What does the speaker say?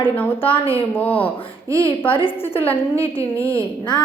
వాడినవుతానేమో. ఈ పరిస్థితులన్నిటినీ నా.